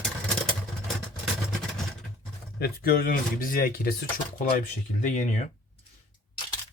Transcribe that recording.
Evet, gördüğünüz gibi Z kilesi çok kolay bir şekilde yeniyor.